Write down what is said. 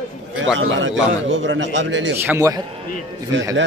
تبارك الله. اللهم رانا قابل عليهم. شحال واحد؟ في المحل.